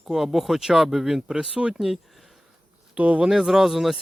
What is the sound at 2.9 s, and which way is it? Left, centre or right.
Speech, right.